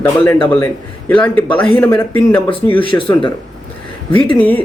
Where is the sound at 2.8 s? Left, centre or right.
Left.